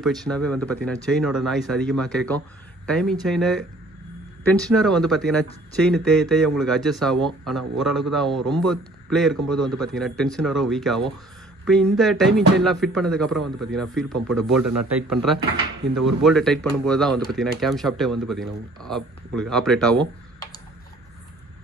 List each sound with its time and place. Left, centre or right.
0.0 s speech: centre
15.9 s speech: right
16.3 s speech: centre